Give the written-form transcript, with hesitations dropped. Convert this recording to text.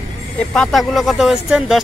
এই পাতাগুলো কত বেচছেন? 10।